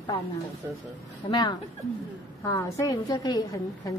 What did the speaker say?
办呢？有没有？啊，所以你就可以很。